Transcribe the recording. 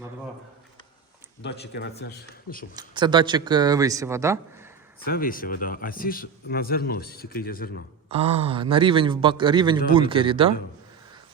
На два датчики на це ж. Ну що, Це датчик висіва, да? Це висіво, да. А ці ж на зерно, стільки є зерно. А, на рівень в бункері, да?